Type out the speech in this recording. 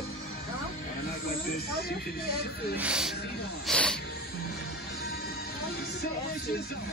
On a night like this, you can certainly see why. The celebration is on.